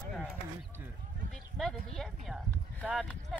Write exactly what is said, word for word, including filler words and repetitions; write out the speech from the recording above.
Üstü üstü. Bitmedi diyeyim ya. Daha bitmedi.